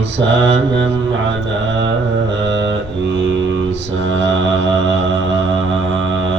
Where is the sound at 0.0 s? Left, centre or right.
Right.